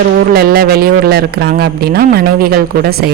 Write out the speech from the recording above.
ஊரில் இல்லை வெளியூரில் இருக்கிறாங்க அப்படின்னா மனைவிகள் கூட செய்யலாம்.